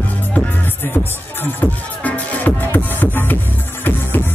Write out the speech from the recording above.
Let's dance. Come on.